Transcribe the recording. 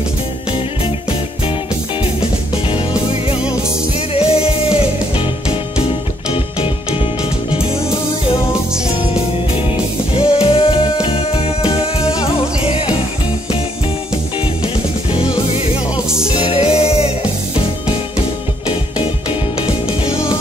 New York City, New York City, girl, yeah. New York City.